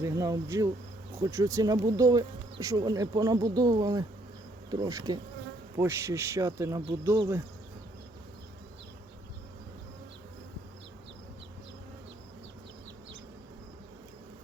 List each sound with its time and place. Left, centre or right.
0.0 s speech: centre